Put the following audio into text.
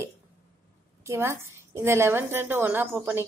ஓகேவா? இந்த 11 ரெண்டு ஒன்றா பண்ணி.